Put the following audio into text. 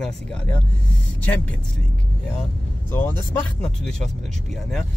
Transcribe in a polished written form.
Ist egal, ja. Champions League, ja. So, und das macht natürlich was mit den Spielern, ja.